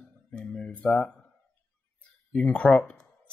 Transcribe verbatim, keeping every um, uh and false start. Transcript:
Let me move that. You can crop.